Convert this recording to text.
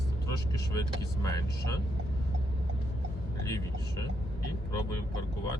Трошки швидкість менша, лівіше. І пробуємо паркувати.